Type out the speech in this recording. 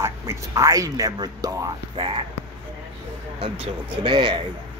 Which I never thought that until today.